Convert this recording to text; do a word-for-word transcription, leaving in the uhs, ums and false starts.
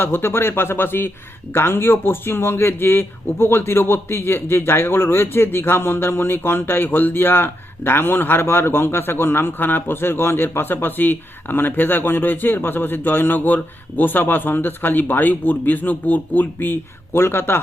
হতে পারে। এর পাশাপাশি গাঙ্গেয় পশ্চিমবঙ্গের যে উপকূল তীরবর্তী যে যে জায়গাগুলো রয়েছে, দীঘা, মন্দারমণি, কন্টাই, হলদিয়া, ডায়মন্ড হারবার, গঙ্গাসাগর, নামখানা, ফ্রেজারগঞ্জ, এর পাশাপাশি মানে ফ্রেজারগঞ্জ রয়েছে, এর পাশাপাশি জয়নগর, গোসাবা, সন্দেশখালী, বারুইপুর, বিষ্ণুপুর, কুলপি, কলকাতা।